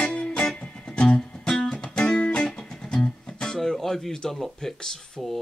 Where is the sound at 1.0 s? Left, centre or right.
Left.